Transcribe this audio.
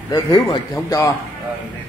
Để thiếu mà không cho.